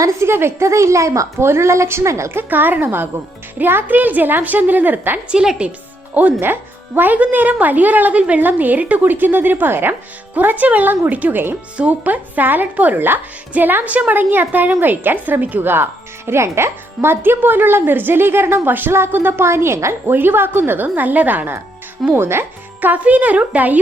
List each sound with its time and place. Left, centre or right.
0.0 s a woman's voice: right
2.4 s a woman's voice: right
5.3 s speech: centre
6.4 s a woman's voice: right
22.1 s a woman's voice: right
22.8 s a woman's voice: right